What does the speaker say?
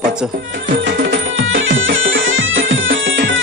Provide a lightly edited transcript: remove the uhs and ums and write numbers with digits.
Chu.